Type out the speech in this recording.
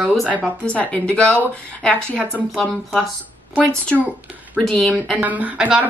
Rose. I bought this at Indigo. I actually had some Plum Plus points to redeem, and I got a